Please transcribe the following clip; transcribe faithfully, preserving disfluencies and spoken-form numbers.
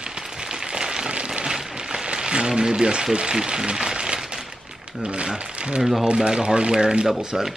I don't know. No, maybe I spoke too soon. Oh yeah, there's a whole bag of hardware and double-sided.